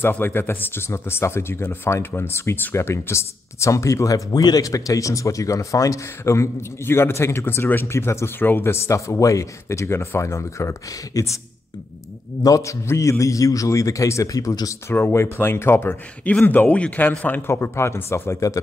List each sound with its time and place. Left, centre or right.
0.0 s speech: left
4.3 s speech: left
12.4 s speech: left
12.8 s speech: left
13.2 s speech: left
14.9 s speech: left
17.5 s speech: left